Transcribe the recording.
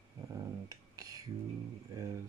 And Q is.